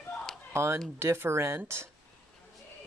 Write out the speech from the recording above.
Undifferent.